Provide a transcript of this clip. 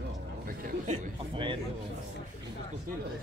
Perché Fa freddo. In questo tempo.